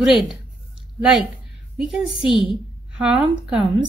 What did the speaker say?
Grid. Like we can see harm comes.